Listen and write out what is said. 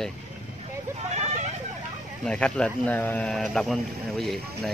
Này khách lên đông lắm quý vị. Này.